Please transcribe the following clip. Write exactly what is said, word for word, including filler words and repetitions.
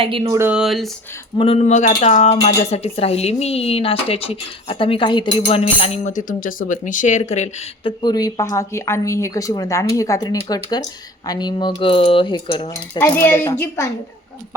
Maggi noodles म्हणून मग आता माझ्यासाठीच राहिली मी नाश्त्याची. आता मी काहीतरी बनवेल आणि मग ते तुमच्यासोबत मी शेअर करेल. तत्पूर्वी पहा की अन्वी हे कशी बनवते. अन्वी, हे कात्रीने कट कर आणि मग अं, हे कर त्याच्यामध्ये टाक. आधी पाणी टाका.